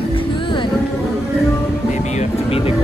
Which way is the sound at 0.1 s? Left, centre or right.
Centre.